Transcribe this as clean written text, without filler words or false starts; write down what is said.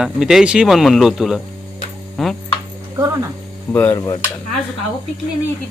मी त्याशी पण म्हणलो होतो तुला. हं? करू ना. बर बर, चालेल. आज अहो पिकली नाही ती.